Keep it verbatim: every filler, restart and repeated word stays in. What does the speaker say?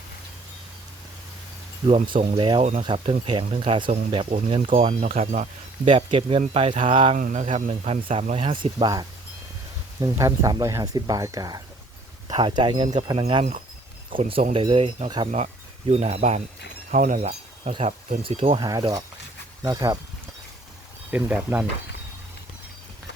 รวมส่งแล้วนะครับทั้งแผงทั้งค่าส่งแบบโอนเงินก่อนนะครับเนาะแบบเก็บเงินปลายทางนะครับ พันสามร้อยห้าสิบ บาท พันสามร้อยห้าสิบ บาทกะ ถ่าจ่ายเงินกับพนักงาน ขนส่งได้เลยนะครับเนาะอยู่หน้าบ้านเฮานั่นล่ะนะครับเพิ่นสิโทรหาดอก นะครับ เป็นแบบนั้น